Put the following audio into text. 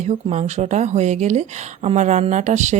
হোক, মাংসটা হয়ে গেলে আমার রান্নাটা শেষ।